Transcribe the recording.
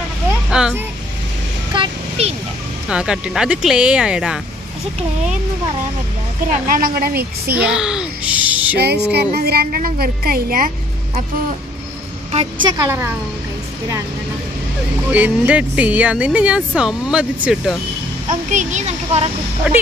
കട്ടിണ്ട്. ആ, കട്ടിണ്ട്. അത് ക്ലേ ആയടാ. പക്ഷെ ക്ലേ എന്ന് പറയാൻ പറ്റില്ല. നമുക്ക് രണ്ടെണ്ണം കൂടെ മിക്സ് ചെയ്യാം. കാരണം അത് രണ്ടെണ്ണം വർക്കായില്ല. അപ്പൊ പച്ച കളറാവും ഗൈസ് ഇത് രണ്ടെണ്ണം. എന്റെ ടീയാ, നിന്നെ ഞാൻ സമ്മതിച്ചു കേട്ടോ. നമുക്ക് ഇനി നമുക്ക് കുറെ.